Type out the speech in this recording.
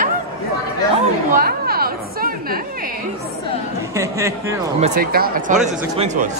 Oh wow, it's so nice. I'm going to take that. What is this? Explain to us.